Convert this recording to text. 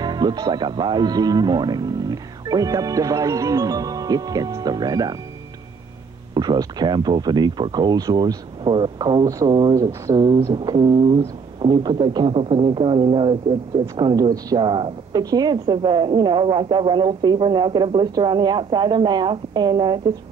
Looks like a Visine morning. Wake up to Visine. It gets the red out. Trust Campho-Phenique for cold sores. For cold sores, it soothes, it cools. When you put that Campho-Phenique on, you know it's going to do its job. The kids have, you know, like they'll run a little fever and they'll get a blister on the outside of their mouth and just